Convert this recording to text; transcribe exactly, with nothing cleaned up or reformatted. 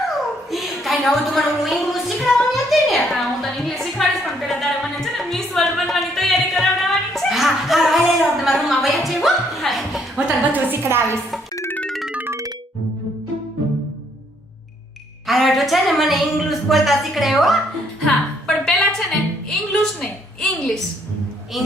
કાંઈ ના હોય તો મને હું ઇંગ્લિશ શીખડાવવાની હતી ને. હા, હું તને ઇંગ્લિશ શીખવાડીશ, પણ પહેલા તારે મને છે ને મિસ વર્લ્ડ બનવાની તૈયારી કરાવડાવવાની છે. હા હા, હાલ હાલ, આપણે મારા રૂમમાં વયા છે હો. હું તને બધું શીખડાવીશ. હાલો, તો છે ને મને ઇંગ્લિશ બોલતા શીખડાય હો. હા, પણ પહેલા છે ને ઇંગ્લિશ નહીં, ઇંગ્લિશ.